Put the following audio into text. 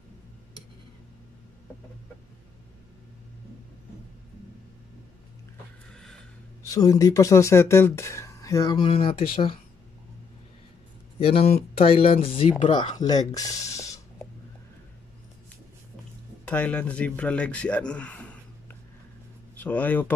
So hindi pa siya settled. Hayaan muna natin siya. Yan ang Thailand zebra legs. Thailand zebra legs yan. So ayaw pa.